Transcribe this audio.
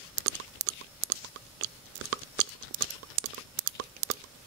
(no speech)